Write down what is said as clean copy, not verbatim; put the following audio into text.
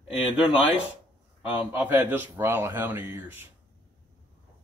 And they're nice. I've had this for I don't know how many years.